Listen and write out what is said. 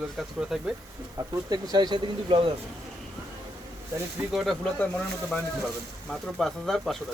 কাজ করা থাকবে। আর প্রত্যেকটা শাড়ির সাথে কিন্তু ব্লাউজ আছে, তাহলে থ্রি কোয়ার্টার ফুলাতার মনের মতো বানিয়ে নিতে পারবেন মাত্র 5500 টাকা।